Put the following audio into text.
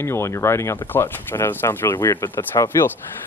And you're riding out the clutch, which I know sounds really weird, but that's how it feels.